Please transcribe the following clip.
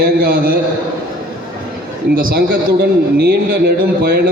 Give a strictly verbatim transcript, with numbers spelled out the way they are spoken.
தயங்காத இந்த சங்கத்துடன் நீண்ட நெடும் பயணம்.